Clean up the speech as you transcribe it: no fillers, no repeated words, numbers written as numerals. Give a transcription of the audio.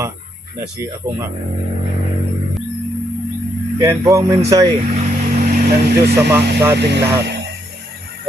Na si Ako Nga. Yan po ang mensahe ng Diyos Ama sa ating lahat.